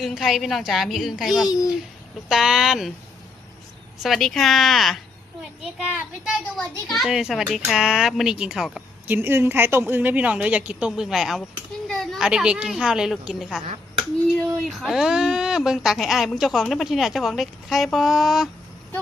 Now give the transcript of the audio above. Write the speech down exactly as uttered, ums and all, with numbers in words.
อึ่งไข่พี่น้องจ๋ามีอึ่งไข่ว่า ลูกตาล สวัสดีค่ะ สวัสดีค่ะพี่เต้ยสวัสดีค่ะ พี่เต้ยสวัสดีครับมื้อนี้กินข้าวกับกินอึ่งไข่ต้มอึ่งเด้อพี่น้องเด้ออยากกินต้มอึ่งอะไรเอา พี่เดิน เอาเด็กๆกินข้าวเลยลูกกินเลยค่ะ นี่เลยค่ะ เออเบิ่งตักให้อ้ายเบิ่งเจ้าของได้อบัดทีเนี่ยเจ้าของได้ไข่บ่